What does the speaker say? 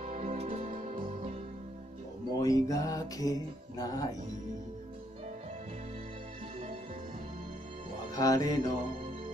思いがけない別れの。